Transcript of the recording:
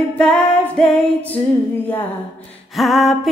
Birthday to ya. Happy.